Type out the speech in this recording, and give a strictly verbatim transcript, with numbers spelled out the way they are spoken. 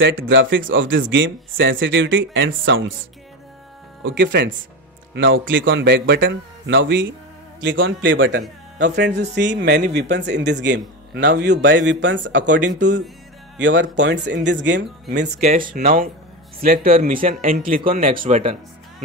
Set graphics of this game, sensitivity and sounds. Okay friends, now click on back button. Now we click on play button. Now friends, you see many weapons in this game. Now you buy weapons according to your points in this game, means cash. Now select your mission and click on next button.